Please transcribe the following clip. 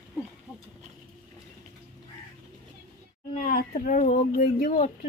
না, এতটা রোগ হয়ে যাব।